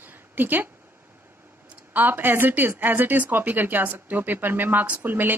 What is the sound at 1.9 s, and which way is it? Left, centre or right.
Speech, right.